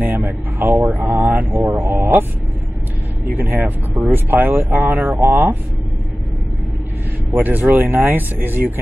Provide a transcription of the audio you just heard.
Dynamic power on or off. You can have CruisePilot on or off. What is really nice is you can